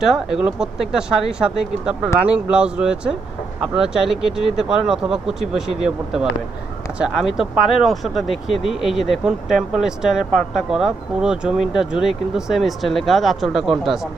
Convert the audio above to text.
এগুলো প্রত্যেকটা শাড়ির সাথে কিন্তু আপনার রানিং ব্লাউজ রয়েছে, আপনারা চাইলে কেটে নিতে পারেন অথবা কুচি বসিয়ে দিয়ে পড়তে পারবেন। আচ্ছা, আমি তো পাড়ের অংশটা দেখিয়ে দিই। এই যে দেখুন, টেম্পল স্টাইলের পাড়টা করা, পুরো জমিনটা জুড়ে কিন্তু সেম স্টাইলের কাজ, আঁচলটা কন্ট্রাস্ট।